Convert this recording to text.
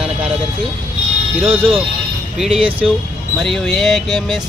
కార్యదర్శి. ఈరోజు పీడిఎస్యు మరియు ఏఐకేఎంఎస్.